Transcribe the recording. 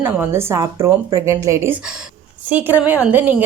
நம்ம வந்து சாப்பிட்ருவோம். ப்ரெக்னென்ட் லேடிஸ் சீக்கிரமே வந்து நீங்கள்.